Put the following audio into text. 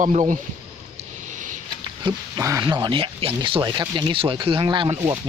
บำรุง ฮึบหน่อเนี้ยอย่างนี้สวยครับ อย่างนี้สวยคือข้างล่างมันอวบไง